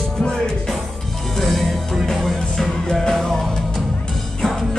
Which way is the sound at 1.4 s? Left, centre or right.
Centre.